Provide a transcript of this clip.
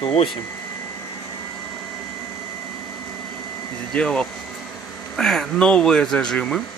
8. Сделал новые зажимы.